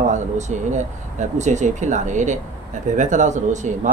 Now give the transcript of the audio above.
ဆိုလို့ရှိရင်တဲ့ ပူရှိန်ရှိန်ဖြစ်လာတယ်တဲ့။ ဘယ်ဘက်လောက်ဆိုလို့ရှိရင်